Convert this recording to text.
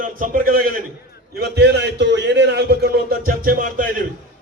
ನಾನು ಸಂಪರ್ಕದಾಗಿದ್ದೀನಿ. ಇವತ್ತೇನಾಯ್ತು, ಏನೇನ್ ಆಗ್ಬೇಕು ಅನ್ನುವಂತ ಚರ್ಚೆ ಮಾಡ್ತಾ ಇದೀವಿ.